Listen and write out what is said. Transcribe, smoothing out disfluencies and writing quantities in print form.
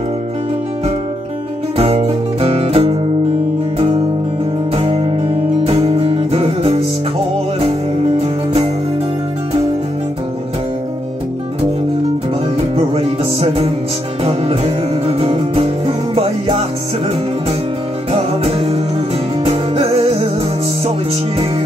Was calling by brave ascent, by accident, solitude.